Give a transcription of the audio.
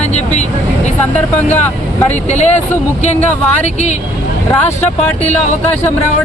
అని చెప్పి ఈ సందర్భంగా మరి తెలియజేస్తూ, ముఖ్యంగా వారికి రాష్ట్ర పార్టీలో అవకాశం రావడం.